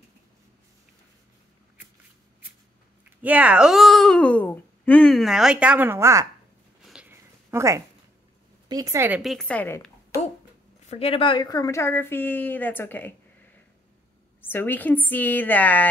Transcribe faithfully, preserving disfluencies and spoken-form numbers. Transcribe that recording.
Yeah, ooh, hmm, I like that one a lot. Okay, be excited, be excited. Oh, forget about your chromatography, that's okay. So we can see that.